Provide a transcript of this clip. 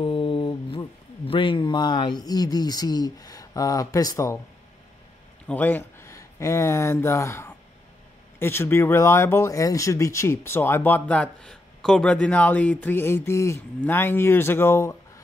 Bring my EDC pistol. Okay, and it should be reliable and it should be cheap. So I bought that Cobra Denali 380 9 years ago.